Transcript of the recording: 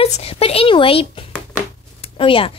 But anyway, oh yeah.